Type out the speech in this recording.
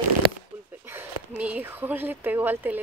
Disculpen, mi hijo le pegó al teléfono.